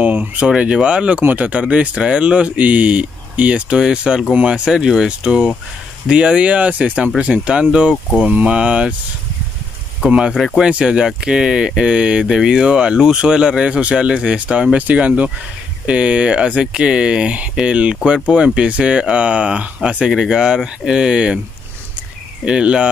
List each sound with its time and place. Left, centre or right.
0.0 s speech: right
0.6 s speech: right
3.7 s speech: centre
10.0 s speech: centre
10.3 s speech: centre
10.6 s speech: centre
20.1 s speech: centre
22.4 s speech: centre